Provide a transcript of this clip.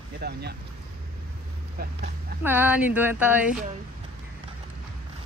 Kita niya. Ma, nindo na tayo.